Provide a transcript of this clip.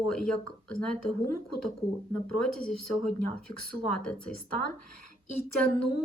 Як, знаєте, гумку таку на протязі всього дня, фіксувати цей стан і тягнути.